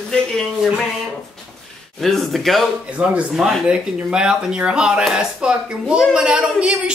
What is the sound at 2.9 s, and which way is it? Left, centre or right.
A woman's voice, right.